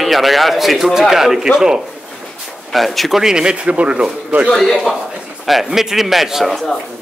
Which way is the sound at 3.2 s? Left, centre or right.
Centre.